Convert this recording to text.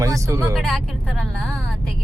ಮೈಸೂರು. ತುಂಬಾ ಕಡೆ ಹಾಕಿರ್ತಾರಲ್ಲ. ತೆಗಿ.